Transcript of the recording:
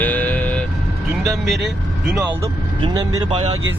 Dünden beri, dün aldım. Dünden beri bayağı gezdim.